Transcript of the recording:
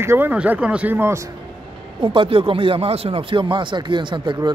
Que bueno, ya conocimos un patio de comida más, una opción más aquí en Santa Cruz.